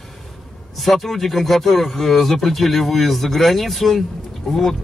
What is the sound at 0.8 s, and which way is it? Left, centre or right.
Speech, centre.